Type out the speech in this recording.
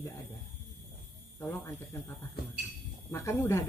Tidak ada. Tolong antarkan papa ke makam. Makamnya udah ada.